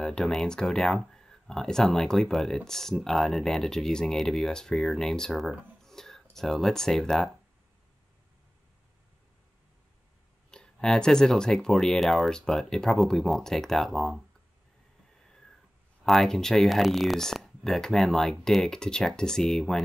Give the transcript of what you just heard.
domains go down. It's unlikely, but it's an advantage of using AWS for your Nameserver. So let's save that. And it says it'll take 48 hours, but it probably won't take that long. I can show you how to use the command line dig to check to see when